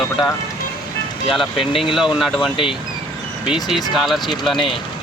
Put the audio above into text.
లోపల ఇవాళ పెండింగ్లో ఉన్నటువంటి బీసీ స్కాలర్షిప్లని.